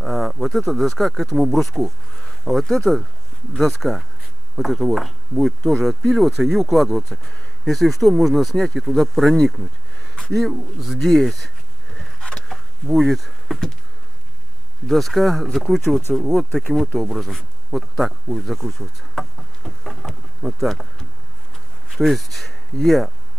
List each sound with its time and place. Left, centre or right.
0.0 s speech: centre
12.2 s a sound: centre
12.4 s a sound: centre
14.9 s speech: centre
18.6 s bee: centre
21.8 s speech: centre